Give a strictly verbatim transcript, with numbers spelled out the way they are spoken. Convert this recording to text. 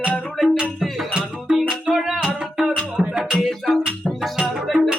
அருளை தந்து அனுதினம் தொழ அருள் தரும் சர்வேசா. உங்கள் அருளை.